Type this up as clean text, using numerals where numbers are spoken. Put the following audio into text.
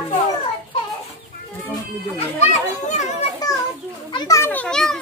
Ang.